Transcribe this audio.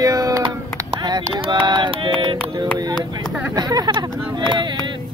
Happy birthday to you.